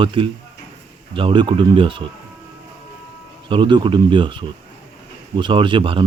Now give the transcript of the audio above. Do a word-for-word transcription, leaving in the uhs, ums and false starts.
गावातील जावडे कुटुंबीय असोत, सरोदे कुटुंबीय असोत, भुसावळचे भारम.